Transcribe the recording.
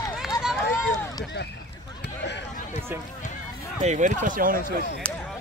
Hey, way to trust your own intuition.